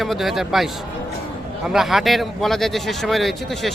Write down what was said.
2022। আমরা হাটের বলা যায় যে শেষ সময় রয়েছে, তো শেষ।